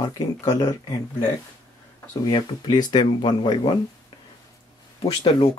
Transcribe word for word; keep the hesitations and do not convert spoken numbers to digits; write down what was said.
Marking color and black. So we have to place them one by one. Push the lock.